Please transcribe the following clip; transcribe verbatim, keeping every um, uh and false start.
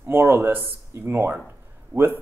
more or less ignored, with